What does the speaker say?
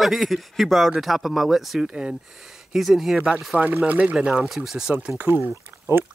He borrowed the top of my wetsuit and he's in here about to find my megalodon tooth or something cool. Oh.